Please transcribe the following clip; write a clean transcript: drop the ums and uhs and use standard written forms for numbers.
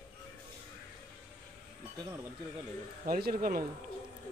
വലിച്ചെടുക്കണോ?